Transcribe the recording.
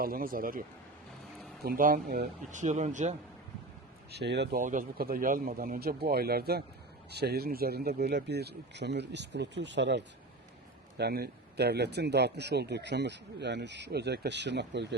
Sağlığına zararı yok. Bundan 2 yıl önce şehire doğalgaz bu kadar yayılmadan önce bu aylarda şehrin üzerinde böyle bir kömür is bulutu sarardı. Yani devletin dağıtmış olduğu kömür, yani özellikle Şırnak bölgesi.